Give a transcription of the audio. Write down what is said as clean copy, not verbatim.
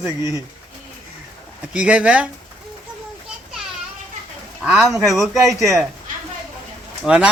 কি কি খাইবে? আম খাইব কাইটে।